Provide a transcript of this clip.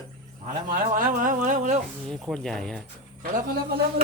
มาแล้วมาแล้วมาแล้วมาแล้วมาแล้วมาแล้ว นี่โคตรใหญ่อะ มาแล้วมาแล้วมาแล้ว。